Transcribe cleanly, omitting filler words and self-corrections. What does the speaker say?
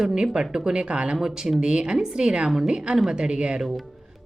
పట్టుకునే కాలం వచ్చింది అని శ్రీరాముణ్ణి అనుమతి అడిగారు.